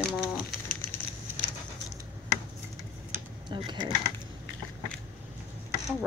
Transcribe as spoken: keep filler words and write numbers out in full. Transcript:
Them off. Okay. All